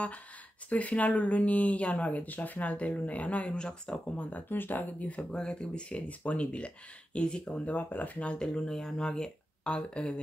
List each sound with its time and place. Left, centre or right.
0.7 s speech: left
3.5 s speech: centre
4.2 s speech: left
5.3 s speech: centre
7.6 s speech: left